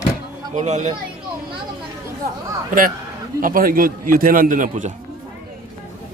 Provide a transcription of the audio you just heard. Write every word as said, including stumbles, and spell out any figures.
뭘로 할래? 이거 엄마가 만든 거. 그래. 아빠 이거 이거 되나 안 되나 보자.